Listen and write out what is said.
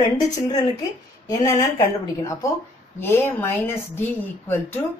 ரெண்டு சில்ட்ரனுக்கு என்னென்னு கண்டுபிடிக்கணும். அப்போ A minus D equal to